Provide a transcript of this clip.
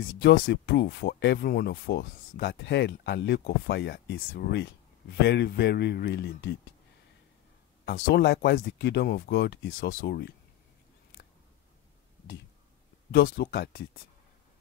It's just a proof for every one of us that hell and lake of fire is real. Very, very real indeed. And so likewise, the kingdom of God is also real. Just look at it.